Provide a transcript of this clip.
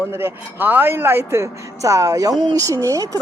오늘의 하이라이트. 자, 영웅신이.